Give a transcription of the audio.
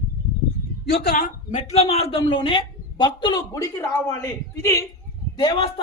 ఈ యొక్క మెట్ల మార్గంలోనే భక్తులు గుడికి రావాలి. ఇది దేవస్థానం.